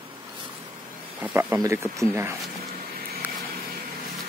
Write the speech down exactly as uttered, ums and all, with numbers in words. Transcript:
Bapak pemilik kebunnya.